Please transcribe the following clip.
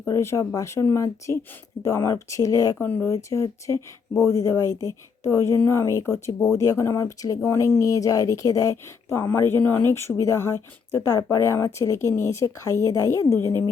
করে সব বাসন মাজছি। তো আমার ছেলে এখন রয়েছে হচ্ছে বৌদিদের বাড়িতে, তো ওই জন্য আমি এ করছি। বৌদি এখন আমার ছেলেকে অনেক নিয়ে যায়, রেখে দেয়, তো আমার এই জন্য অনেক সুবিধা হয়। তো তারপরে আমার ছেলেকে নিয়ে এসে খাইয়ে দাইয়ে দুজনে মিলে।